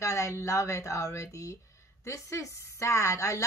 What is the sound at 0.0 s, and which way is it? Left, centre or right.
A woman's voice, left.